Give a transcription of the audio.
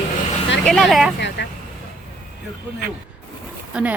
કેટલા થયા? અને.